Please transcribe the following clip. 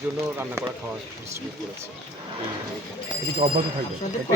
জন্য রান্না করা খাবার ডিস্ট্রিবিউট করেছি। এটা কি অব্যাহত থাকবে?